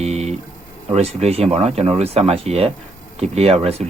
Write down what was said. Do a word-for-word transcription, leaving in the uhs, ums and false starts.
resolution ပေါ့နော်ကျွန်တော်တို့စက်မှာရှိရဲ့ display က resolution။